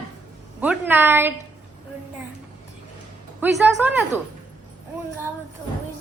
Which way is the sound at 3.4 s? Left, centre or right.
Centre.